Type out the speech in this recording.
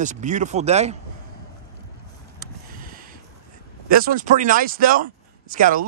This beautiful day. This one's pretty nice though. It's got a